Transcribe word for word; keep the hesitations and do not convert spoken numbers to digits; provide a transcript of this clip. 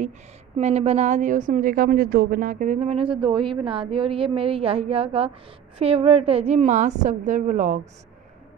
मैंने बना दी। उसने मुझे कहा मुझे दो बना के दे, तो मैंने उसे दो ही बना दी। और ये मेरे याहिया का फेवरेट है जी, मास सफदर व्लॉग्स।